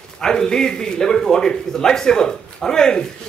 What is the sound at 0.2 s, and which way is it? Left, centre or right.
Speech, centre.